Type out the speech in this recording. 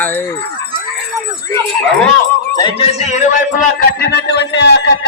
బాబు, దయచేసి ఇరువైపులా కట్టినటువంటి ఆ యొక్క.